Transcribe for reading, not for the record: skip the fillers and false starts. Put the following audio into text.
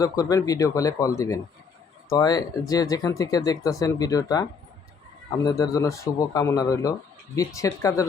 করবেন, ভিডিও কলে কল দিবেন। তয় যে যেখান থেকে দেখতেছেন ভিডিওটা, আপনাদের জন্য শুভ কামনা রইল। বিচ্ছেদ কাজের।